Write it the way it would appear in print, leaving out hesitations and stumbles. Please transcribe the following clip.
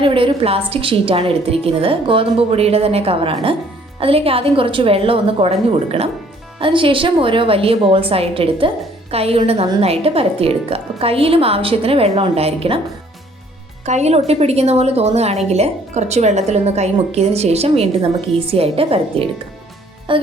ഇവിടെ ഒരു പ്ലാസ്റ്റിക് ഷീറ്റാണ് എടുത്തിരിക്കുന്നത്. ഗോതമ്പ് പൊടിയുടെ തന്നെ കവറാണ്. അതിലേക്ക് ആദ്യം കുറച്ച് വെള്ളം ഒന്ന് കുടഞ്ഞു കൊടുക്കണം. അതിനുശേഷം ഓരോ വലിയ ബോൾസ് ആയിട്ടെടുത്ത് കൈ കൊണ്ട് നന്നായിട്ട് പരത്തിയെടുക്കുക. അപ്പോൾ കയ്യിലും ആവശ്യത്തിന് വെള്ളം ഉണ്ടായിരിക്കണം. കയ്യിൽ ഒട്ടിപ്പിടിക്കുന്ന പോലെ തോന്നുകയാണെങ്കിൽ കുറച്ച് വെള്ളത്തിലൊന്ന് കൈ മുക്കിയതിന് ശേഷം വീണ്ടും നമുക്ക് ഈസി ആയിട്ട് പരത്തിയെടുക്കാം. അത്.